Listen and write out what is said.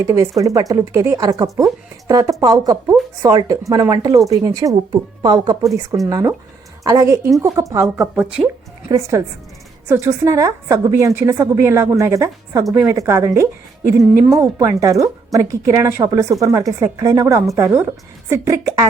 అయితే వేసుకోండి. బట్టలు ఉతికేది అరకప్పు. తర్వాత పావు కప్పు సాల్ట్, మనం వంటలో ఉపయోగించే ఉప్పు పావు కప్పు తీసుకుంటున్నాను. అలాగే ఇంకొక పావు కప్పు వచ్చి క్రిస్టల్స్. సో చూస్తున్నారా, సగ్గుబియ్యం, చిన్న సగ్గుబియ్యం లాగా ఉన్నాయి కదా, సగ్గుబియ్యం అయితే కాదండి, ఇది నిమ్మ ఉప్పు అంటారు. మనకి కిరాణా షాపులో, సూపర్ మార్కెట్స్లో ఎక్కడైనా కూడా అమ్ముతారు. సిట్రిక్.